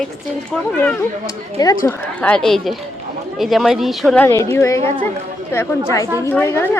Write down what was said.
Exchange করবো যেহেতু, ঠিক আছে। আর এই যে আমার রিসোনা রেডি হয়ে গেছে। তো এখন যাই, দেরি হয়ে গেল না।